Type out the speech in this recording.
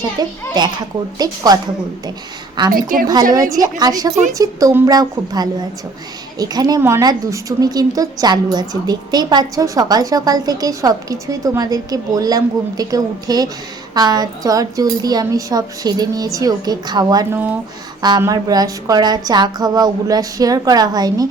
সাথে দেখা করতে, কথা বলতে। আমি খুব ভালো আছি, আশা করছি তোমরাও খুব ভালো আছো। এখানে মনার দুষ্টুমি কিন্তু চালু আছে, দেখতেই পাচ্ছ। সকাল সকাল থেকে সব কিছুই তোমাদেরকে বললাম, ঘুম থেকে উঠে চট জলদি আমি সব সেরে নিয়েছি। ওকে খাওয়ানো, আমার ব্রাশ করা, চা খাওয়া, ওগুলো আর শেয়ার করা হয়নি।